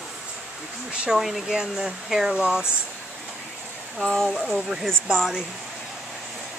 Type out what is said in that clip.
We're showing again the hair loss all over his body.